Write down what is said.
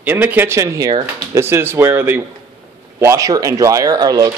In the kitchen here, this is where the washer and dryer are located.